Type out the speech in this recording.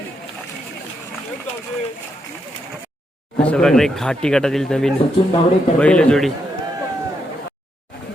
अशा प्रकारे घाटी गटातील नवीन सचिन धावडे. बैलजोडी.